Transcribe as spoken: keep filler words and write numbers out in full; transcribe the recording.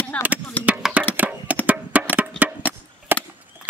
সেটা আমরা করিনি।